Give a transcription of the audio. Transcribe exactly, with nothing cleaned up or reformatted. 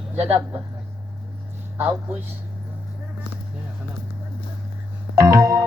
જગા બુઆ, આવું કોઈ.